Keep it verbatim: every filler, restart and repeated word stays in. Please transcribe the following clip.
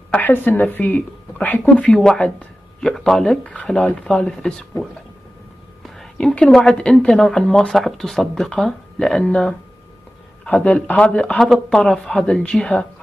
أحس إنه في راح يكون في وعد يعطى لك خلال ثالث أسبوع، يمكن وعد أنت نوعا ما صعب تصدقه، لأن هذا هذا هذا الطرف، هذا الجهة.